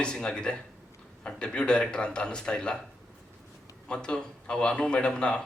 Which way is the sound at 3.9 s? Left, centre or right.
Centre.